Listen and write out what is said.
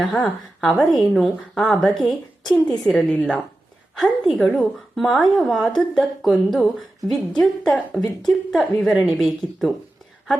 ವಿನಃ ಅವರೇನೂ ಆ ಬಗೆ ಚಿಂತಿಸಿರಲಿಲ್ಲ. ಹಂದಿಗಳು ಮಾಯವಾದುದಕ್ಕೊಂದು ವಿಧ್ಯುಕ್ತ ವಿವರಣೆ ಬೇಕಿತ್ತು.